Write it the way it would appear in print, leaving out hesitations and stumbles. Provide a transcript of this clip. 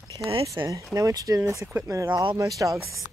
Okay, so no interest in this equipment at all. Most dogs